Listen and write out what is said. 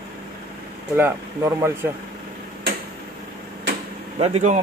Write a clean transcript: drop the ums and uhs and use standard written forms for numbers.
Wala, normal siya. Dati ko.